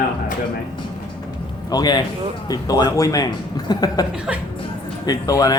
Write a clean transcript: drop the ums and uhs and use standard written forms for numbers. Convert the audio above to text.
หาเจอไหม โอเค อีกตัวนะ อุ้ยแม่ง อีกตัวนะ